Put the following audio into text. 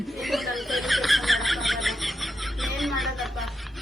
ನನ್ನ ಕೈಲಿ ಕೆಲಸ ಮಾಡೋಕ್ಕಾಗಲ್ಲ. ಏನ್ ಮಾಡೋದಪ್ಪ?